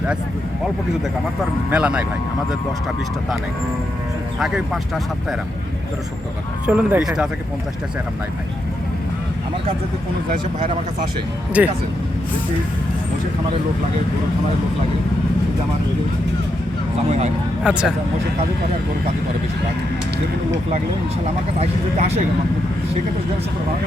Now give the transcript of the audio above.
অল্প কিছু দেখ, আমার তো আর মেলা নাই ভাই, আমাদের 10টা 20টা তা নাই, থাকে 5টা 7টা এরম, যেটা সত্য কথা। চলুন দেখাই। 20টা আছে কি 50টা আছে এরম নাই ভাই। আমার কাছে যদি কোনো যেসব ভাইয়ের আমার কাছে আসে, ঠিক আছে, যদি মোষের খামারের লোক লাগে, গরুর খামারের লোক লাগে, যদি আমার ওই জামাই হয়, আচ্ছা। মোষের কাজও করে আর গরুর কাজও করে বেশিরভাগ, যে কোনো লোক লাগলেও ইনশাল্লাহ আমার কাছে আসে, যদি আসে সেক্ষেত্রে যেটা সত্য কথা, আমার।